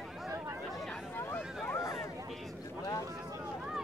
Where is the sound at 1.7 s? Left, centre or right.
Left.